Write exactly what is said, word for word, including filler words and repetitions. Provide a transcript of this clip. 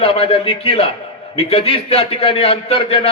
माझ्या लेकीला मी कधीच त्या ठिकाणी अंतर देणार.